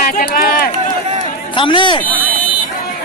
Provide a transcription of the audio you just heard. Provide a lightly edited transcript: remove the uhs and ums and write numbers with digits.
सामने।